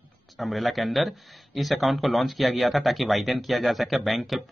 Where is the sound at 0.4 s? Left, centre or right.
Centre.